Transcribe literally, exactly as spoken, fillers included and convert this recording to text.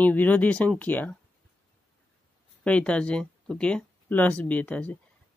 વિરોધી સંખ્યા કઈ થશે? તો કે પ્લસ બે થશે.